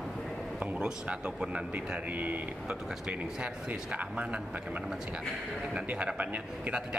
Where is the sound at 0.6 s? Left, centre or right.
Centre.